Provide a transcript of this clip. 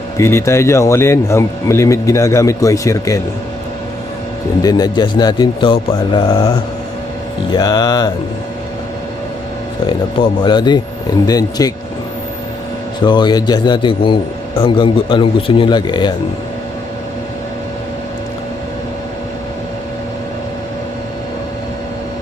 Pili tayo dyan kung alin. Ang malimit ginagamit ko ay circle. And then adjust natin to para yan. So yan na po mga lodi. And then check. So i-adjust natin kung hanggang anong gusto nyo lagi. Ayan.